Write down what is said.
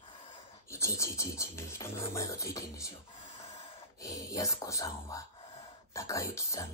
1111に人の名前がついてるんですよ。やす子さんは、高之さん。